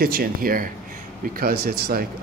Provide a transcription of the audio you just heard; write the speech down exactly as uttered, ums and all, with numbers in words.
Kitchen here because it's like.